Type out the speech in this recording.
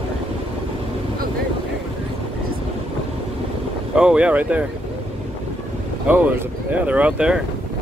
Oh yeah, right there. Oh, yeah, they're out there.